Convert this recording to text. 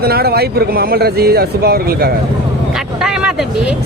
நாட வாய்ப்பு இருக்குமா அமல்ராஜ் சுபா அவர்களுக்காக? கட்டாயமா தம்பி.